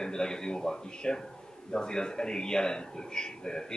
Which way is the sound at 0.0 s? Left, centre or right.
Centre.